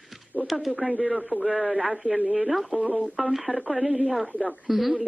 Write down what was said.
وصافي وكنديروه فوق العافية مهيله ونبقاو نحركو على جهة واحدة.